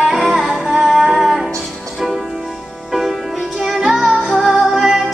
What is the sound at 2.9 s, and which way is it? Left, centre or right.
Music, centre.